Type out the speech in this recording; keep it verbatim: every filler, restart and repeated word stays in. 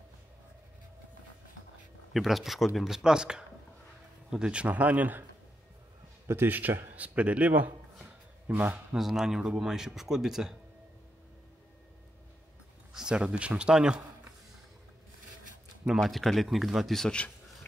Je brez poškodb in brez prask, odlično ohranjen. Platišče spredaj levo, ima na zunanjem robu manjše poškodbice, sicer v odličnem stanju. Pnevmatika letnik dva tisoč.